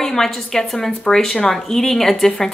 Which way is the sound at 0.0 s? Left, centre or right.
Centre.